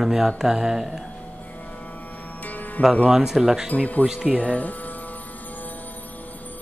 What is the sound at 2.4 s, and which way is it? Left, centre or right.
Music, left.